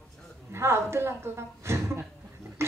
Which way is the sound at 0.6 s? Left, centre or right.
Right.